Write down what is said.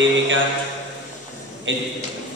Polemica. E.